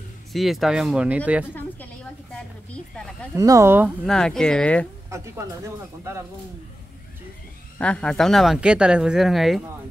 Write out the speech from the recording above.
Sí, está bien bonito. Ya. Pensamos que le iba a quitar vista a la casa. No, nada que ver. Aquí cuando venimos a contar algún chisme. Ah, hasta una banqueta les pusieron ahí.